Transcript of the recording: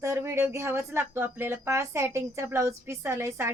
तर व्हिडिओ घ्यावाच लागतो आपल्याला. 5 सॅटिंगचा ब्लाऊज पीस आलाय.